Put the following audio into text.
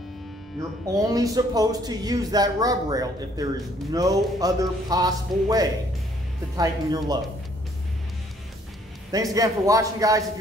You're only supposed to use that rubrail if there is no other possible way to tighten your lug. Thanks again for watching, guys. If